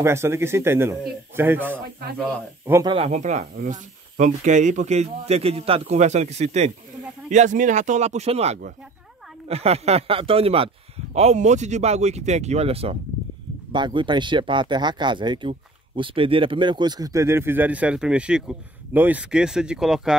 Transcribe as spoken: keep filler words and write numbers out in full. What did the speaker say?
Conversando aqui se entende, não? É, vamos pra lá, vamos pra lá, vamos pra lá. Vamos, quer ir porque tem aquele ditado conversando que se entende. E as minas já estão lá puxando água. Tão animadas. Olha o monte de bagulho que tem aqui, olha só. Bagulho pra encher, pra aterrar a casa. Aí que o, os pedreiros, a primeira coisa que os pedreiros fizeram, disseram pra mim: Chico, não esqueça de colocar.